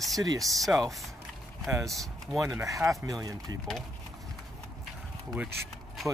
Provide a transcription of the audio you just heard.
The city itself has 1.5 million people, which